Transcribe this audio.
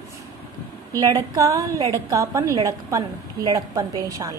लड़का, लड़कापन, लड़कपन, लड़कपन पे निशान।